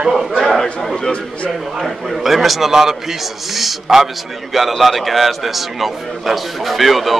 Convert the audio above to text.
Make some adjustments. They're missing a lot of pieces. Obviously, you got a lot of guys that's, you know, that's fulfilled.